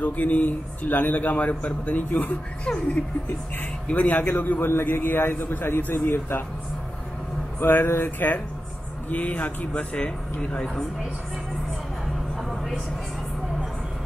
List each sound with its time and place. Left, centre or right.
0.0 s a man's voice: left
2.6 s a man's voice: left
5.0 s a man's voice: left
7.6 s a man's voice: left
9.1 s speech: left